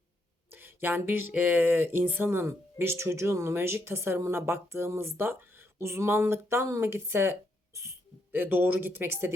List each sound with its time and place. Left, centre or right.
0.5 s a sound: right
1.3 s a woman's voice: right
8.3 s speech: right